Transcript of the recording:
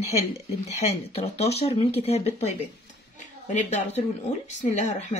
نحل الامتحان 13 من كتاب Bit by Bit، ونبدأ على طول ونقول بسم الله الرحمن.